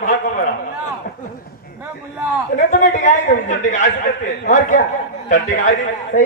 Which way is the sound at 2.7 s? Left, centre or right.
Left.